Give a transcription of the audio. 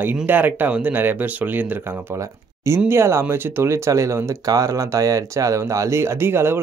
இன்டைரக்டாக வந்து நிறைய பேர் சொல்லியிருந்திருக்காங்க போல். இந்தியாவில் அமைச்சு தொழிற்சாலையில் வந்து காரெல்லாம் தயாரித்து அதை வந்து அதிக அளவில்.